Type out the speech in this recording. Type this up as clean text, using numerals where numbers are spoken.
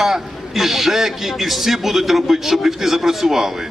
і ЖЕКи, і всі будуть робити, щоб ліфти запрацювали.